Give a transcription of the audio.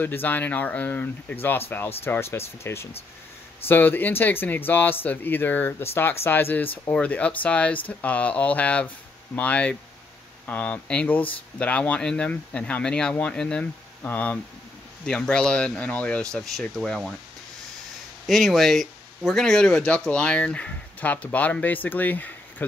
Designing our own exhaust valves to our specifications. So the intakes and exhausts of either the stock sizes or the upsized all have my angles that I want in them and how many I want in them. The umbrella and all the other stuff shaped the way I want it. Anyway, we're going to go to a ductile iron top to bottom basically, because